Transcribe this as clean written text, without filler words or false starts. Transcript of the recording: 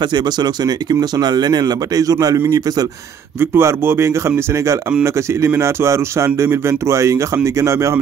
Xasee ba sélectionné équipe nationale leneen la. Ba tey journal bi mi ngi fesal victoire boobee nga xam ne Sénégal am na ko ci éliminatoire CHAN 2023 yi nga xam ne gannaaw bi nga xam.